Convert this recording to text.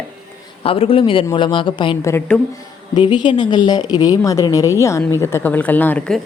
அவர்களும் இதன் மூலமாக பயன்பெறட்டும். தெய்வீக எண்ணங்களில் இதே மாதிரி நிறைய ஆன்மீக தகவல்கள்லாம் இருக்குது.